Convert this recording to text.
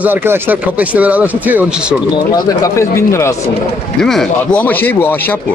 Arkadaşlar kafesle beraber satıyor ya, onun için sordum. Normalde kafes 1000 lira aslında. Değil mi? Bu ama şey, bu ahşap bu.